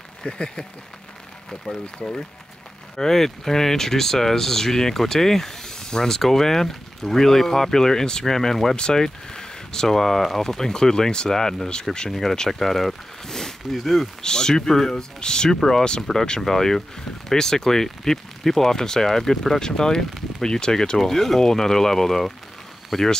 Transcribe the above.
Is that part of the story? All right, I'm gonna introduce, this is Julien Côté, runs GoVan, really popular Instagram and website. So I'll include links to that in the description. You gotta check that out. Please do. Super, super awesome production value. Basically, people often say I have good production value, but you take it to a whole nother level though, with your